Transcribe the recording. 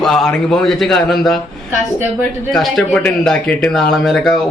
ഇറങ്ങി പോകാൻ വിചാരിച്ച കാരണം എന്താ, കഷ്ടപ്പെട്ട് ഉണ്ടാക്കിയിട്ട് നാളെ മേലൊക്കെ.